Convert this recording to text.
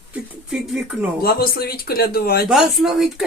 Під вікно. Благословіть колядувати. Благословіть.